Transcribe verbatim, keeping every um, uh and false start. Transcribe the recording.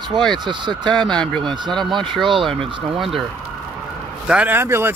That's why it's a Cetam ambulance, not a Montreal ambulance. No wonder. That ambulance.